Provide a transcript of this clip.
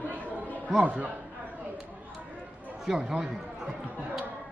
很好吃，酱香型。